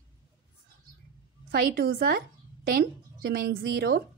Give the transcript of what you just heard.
5 2s are 10, remaining 0.